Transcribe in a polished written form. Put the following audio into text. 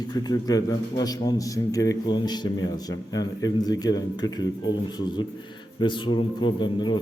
Kötülüklerden ulaşmanız için gerekli olan işlemi yazacağım. Yani evinize gelen kötülük, olumsuzluk ve sorun problemleri.